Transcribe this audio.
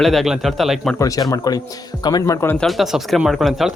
ಒಳ್ಳೇದಾಗಲಿ ಅಂತ ಹೇಳ್ತಾ, ಲೈಕ್ ಮಾಡ್ಕೊಳ್ಳಿ, ಶೇರ್ ಮಾಡ್ಕೊಳ್ಳಿ, ಕಮೆಂಟ್ ಮಾಡ್ಕೊಳ್ಳಿ ಅಂತ ಹೇಳ್ತಾ, ಸಬ್ಸ್ಕ್ರೈಬ್ ಮಾಡ್ಕೊಳ್ಳಿ ಅಂತ ಹೇಳ್ತಾ.